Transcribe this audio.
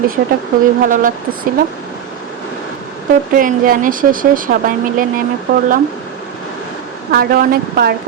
বিষয়টা খুবই ভালো লাগতেছিল। তো ট্রেন জার্নি শেষে সবাই মিলে নেমে পড়লাম। আরও অনেক পার্ক।